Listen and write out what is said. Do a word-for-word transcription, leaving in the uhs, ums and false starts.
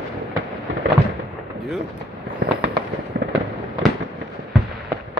Yep.